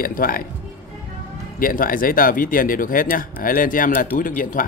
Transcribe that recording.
Điện thoại, giấy tờ, ví tiền đều được hết nhá. Đấy, lên cho em là túi đựng điện thoại.